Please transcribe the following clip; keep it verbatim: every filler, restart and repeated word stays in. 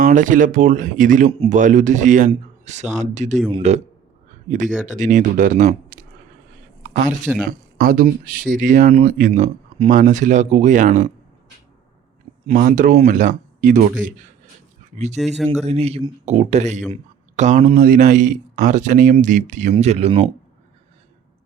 നാളെ ചിലപ്പോൾ ഇതിലും വലുത് ചെയ്യാൻ സാധ്യതയുണ്ട്. ഇത് കേട്ടതിനെ തുടർന്ന് അർച്ചന അതും ശരിയാണ് എന്ന് മനസ്സിലാക്കുകയാണ്. മാത്രവുമല്ല, ഇതോടെ വിജയ് ശങ്കറിനെയും കൂട്ടരെയും കാണുന്നതിനായി അർച്ചനയും ദീപ്തിയും ചെല്ലുന്നു.